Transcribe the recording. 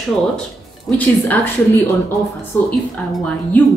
Short, which is actually on offer. So if I were you,